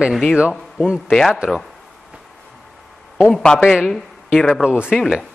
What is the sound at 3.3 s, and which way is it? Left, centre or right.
Speech, centre.